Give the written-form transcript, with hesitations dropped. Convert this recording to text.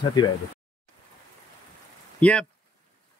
साथीभाइहरू। यहाँ।